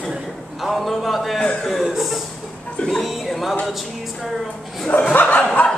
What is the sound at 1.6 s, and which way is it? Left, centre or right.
Chuckle, centre.